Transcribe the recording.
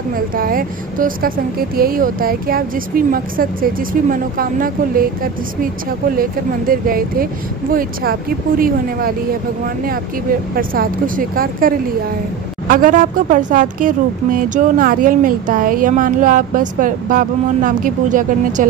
मिलता है तो उसका संकेत यही होता है कि आप जिस भी मकसद से, जिस भी मनोकामना को लेकर, जिस भी इच्छा को लेकर मंदिर गए थे, वो इच्छा आपकी पूरी होने वाली है। भगवान ने आपकी प्रसाद को स्वीकार कर लिया है। अगर आपको प्रसाद के रूप में जो नारियल मिलता है, या मान लो आप बस बाबा मोहन राम की पूजा करने चले।